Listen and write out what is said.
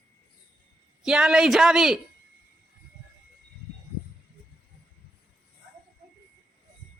ક્યાં લઈ જાવી?